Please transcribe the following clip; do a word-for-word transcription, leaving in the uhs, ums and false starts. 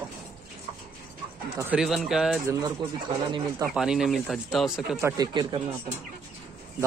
तकरीबन क्या है, जानवर को भी खाना नहीं मिलता, पानी नहीं मिलता, जितना हो सके उतना टेक केयर करना अपन।